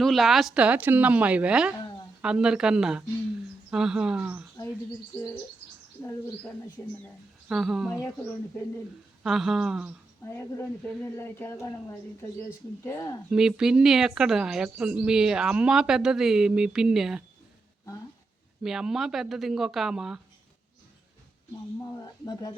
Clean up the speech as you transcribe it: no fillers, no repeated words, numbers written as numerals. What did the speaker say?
నువ్వు లాస్ట్ చిన్నమ్మాయివే అందరికన్నా? ఆహా. ఐదుగురికి నలుగురు కన్నా చిన్నదాన్ని. ఆహా. మా అయ్యకు రెండు పెళ్ళిళ్ళు. ఆహా. మా అయ్యకు రెండు పెళ్ళిళ్ళు అయితే తెలంగాణ వారి ఇంట్లో చేసుకుంటే. మీ పిన్ని ఎక్కడ? మీ అమ్మ పెద్దది, మీ పిన్ని? ఆ? మీ అమ్మ పెద్దది, ఇంకొక ఆమె. మా అమ్మ, మా పెద్ద.